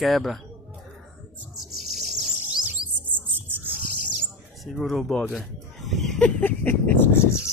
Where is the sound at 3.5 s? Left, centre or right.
Right.